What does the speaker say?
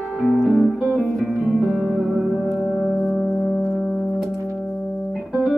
(no speech)